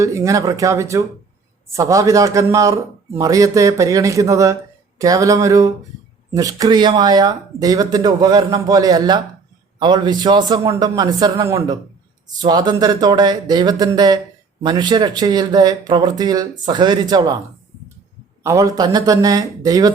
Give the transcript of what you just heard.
ഇങ്ങനെ പ്രഖ്യാപിച്ചു: സഭാപിതാക്കന്മാർ മറിയത്തെ പരിഗണിക്കുന്നത് കേവലമൊരു നിഷ്ക്രിയമായ ദൈവത്തിന്റെ ഉപകരണം പോലെയല്ല. അവൾ വിശ്വാസം കൊണ്ടും അനുസരണം കൊണ്ടും സ്വാതന്ത്ര്യത്തോടെ ദൈവത്തിന്റെ മനുഷ്യരക്ഷയുടെ പ്രവൃത്തിയിൽ സഹകരിച്ചവളാണ്. അവൾ തന്നെ തന്നെ ദൈവ.